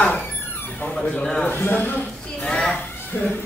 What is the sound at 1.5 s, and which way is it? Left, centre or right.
Speech, left.